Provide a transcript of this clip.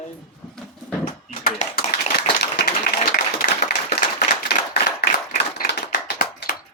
Y klear.